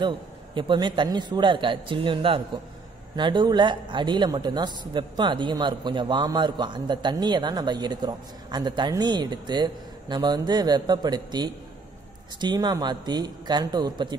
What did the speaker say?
எப்போவுமே தண்ணி சூடாக இருக்காது, சில்லுன்னு தான் இருக்கும். நடுவில் அடியில் மட்டும்தான் வெப்பம் அதிகமாக இருக்கும், கொஞ்சம் வார்மாக இருக்கும். அந்த தண்ணியை தான் நம்ம எடுக்கிறோம். அந்த தண்ணியை எடுத்து நம்ம வந்து வெப்பப்படுத்தி ஸ்டீமாக மாற்றி கரண்ட்டை உற்பத்தி.